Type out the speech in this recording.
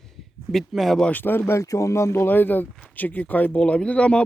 bitmeye başlar. Belki ondan dolayı da çeki kaybı olabilir ama.